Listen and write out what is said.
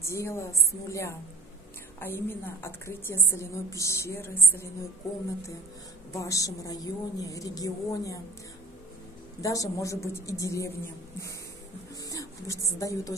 Дело с нуля, а именно открытие соляной пещеры, соляной комнаты в вашем районе, регионе, даже, может быть, и деревне. Потому что задают.